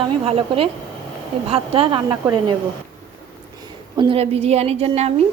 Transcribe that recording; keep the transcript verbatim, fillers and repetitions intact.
আমি ভালো করে এই ভাতটা রান্না করে নেব। বন্ধুরা, বিরিয়ানির জন্য আমি।